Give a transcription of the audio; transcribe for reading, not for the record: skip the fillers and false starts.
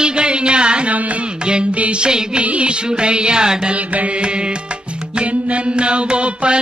ஞானம் எண்டிசை வீசுரையாடல்கள் என்னென்னவோ.